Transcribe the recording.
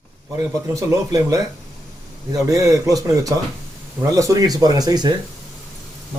பாருங்கள், 10 நிமிஷம் லோ ஃப்ளேமில் இது அப்படியே க்ளோஸ் பண்ணி வச்சோம். இப்போ நல்லா சுருங்கிடுச்சு பாருங்கள் சைஸு.